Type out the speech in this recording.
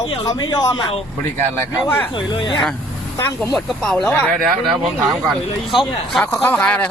เขาไม่ยอมอ่ะ บริการอะไรครับ เพราะว่าเนี่ยตังค์ผมหมดกระเป๋าแล้วอ่ะ เดี๋ยวผมถามก่อน เขา เขามาขายอะไร